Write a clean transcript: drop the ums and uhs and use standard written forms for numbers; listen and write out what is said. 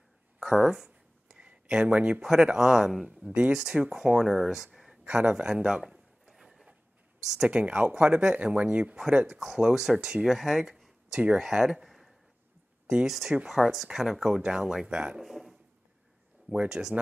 curve. And when you put it on, these two corners kind of end up sticking out quite a bit. And when you put it closer to your head, these two parts kind of go down like that, which is not